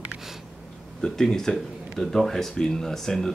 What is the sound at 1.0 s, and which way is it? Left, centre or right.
Speech, centre.